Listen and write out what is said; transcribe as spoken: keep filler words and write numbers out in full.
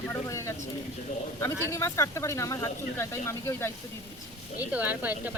আমারও হয়ে গেছে। আমি চিংড়ি মাছ কাটতে পারি না, আমার হাত চুলকায়, তাই মামিকে ওই দায়িত্ব দিয়ে দিয়েছি। এই তো আর কয়েকটা।